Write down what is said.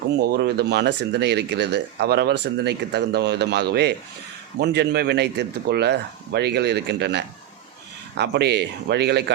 ஒவ்வொரு விதமான சிந்தனை இருக்கிறது. அவரவர் சிந்தனைக்கு தகுந்த விதமாகவே முன்ஜென்ம வினை தீர்த்து கொள்ள வழிகள் இருக்கின்றன. அப்படி வழிகளை.